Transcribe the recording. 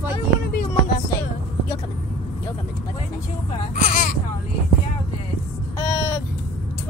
I don't want to be a monster. You're coming. You're coming to my birthday. When's your birthday, Charlie? The eldest.